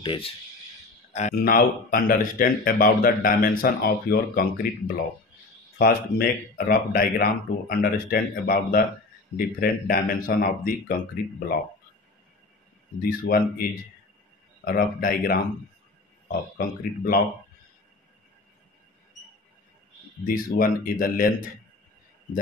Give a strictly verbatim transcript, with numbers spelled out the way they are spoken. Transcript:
And now understand about the dimension of your concrete block. First make rough diagram to understand about the different dimension of the concrete block. This one is a rough diagram of concrete block. This one is the length.